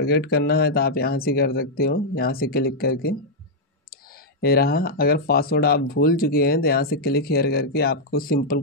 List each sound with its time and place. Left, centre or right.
0.0 s speech: left
4.4 s speech: left